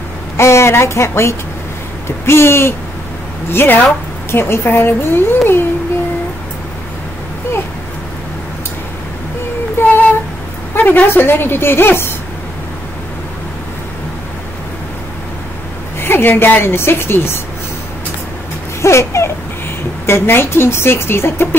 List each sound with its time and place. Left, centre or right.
0.4 s a woman's voice: left
9.8 s a sound: left
10.7 s a woman's voice: left
16.0 s a woman's voice: left
18.8 s a sound: left
20.1 s speech: left